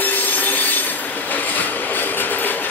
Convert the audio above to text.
(no speech)